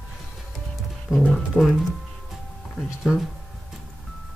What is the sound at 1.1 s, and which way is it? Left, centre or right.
Speech, centre.